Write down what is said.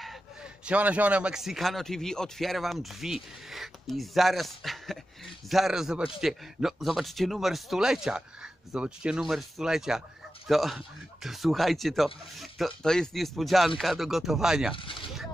Siemano, siemano, Mexicano TV, otwieram wam drzwi i zaraz, zaraz zobaczycie, no zobaczycie numer stulecia, zobaczycie numer stulecia, to słuchajcie, to jest niespodzianka do gotowania.